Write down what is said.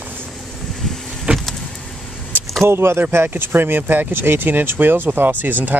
Cold weather package, premium package, 18-inch wheels with all-season tires.